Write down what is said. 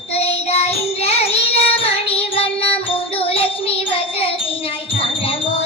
ഇന്ദ്രനീലമണി വർണ്ണം മൂടു ലക്ഷ്മി വശത്തിനായി.